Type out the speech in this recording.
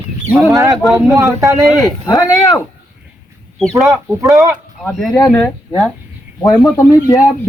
અમારા ગામમાં આવતા નહીં. હવે નહીં આવું. ઉપડો ઉપડો. આ બે રહ્યા ને, હે, ભોયમાં તમે બે.